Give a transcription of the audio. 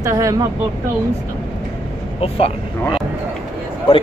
Hemma, borta onsdag. Åh fan. Ja. Var det